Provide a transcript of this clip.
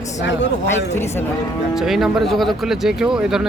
537। আচ্ছা, এই নাম্বারে যোগাযোগ করলে যে কেউ এই ধরনের।